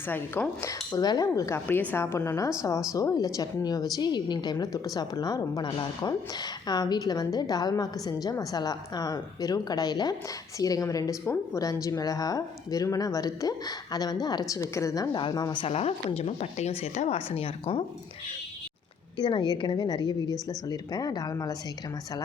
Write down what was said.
ஆகிக்கும். ஒருவேளை உங்களுக்கு அப்படியே சாப்பிட்ணுன்னா சாஸோ இல்லை சட்னியோ வச்சு ஈவினிங் டைமில் தொட்டு சாப்பிட்லாம், ரொம்ப நல்லாயிருக்கும். வீட்டில் வந்து டால்மாக்கு செஞ்ச மசாலா, வெறும் கடாயில் சீரகம் 2 ஸ்பூன், ஒரு 5 மிளகா வெறுமனாக வறுத்து அதை வந்து அரைச்சி வைக்கிறது தான் டால்மா மசாலா. கொஞ்சமாக பட்டையும் சேர்த்தா வாசனையாக இருக்கும். இதை நான் ஏற்கனவே நிறைய வீடியோஸில் சொல்லியிருப்பேன், டால்மாவில் சேர்க்குற மசாலா.